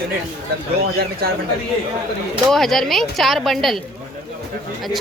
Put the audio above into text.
2000 में चार बंडल. 2000 में चार बंडल. अच्छा.